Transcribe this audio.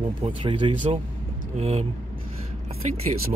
1.3 diesel. I think it's